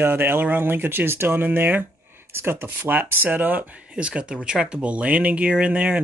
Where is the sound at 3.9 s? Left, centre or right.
Centre.